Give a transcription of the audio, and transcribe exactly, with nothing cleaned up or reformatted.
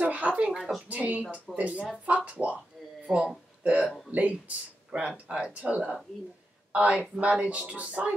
So having obtained this fatwa from the late Grand Ayatollah, I managed to